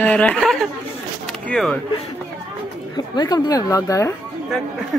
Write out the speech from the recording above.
के हो? Welcome to my vlog, दादा।